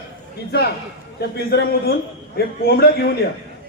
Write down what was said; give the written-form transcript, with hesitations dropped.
की जा, त्या पिंजऱ्यामधून एक कोंबडं घेऊन या.